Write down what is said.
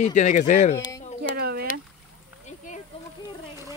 Tiene que ser. Quiero ver. Es que es como que regresa.